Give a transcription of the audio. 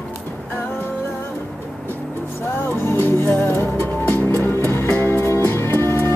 Our love is all we have.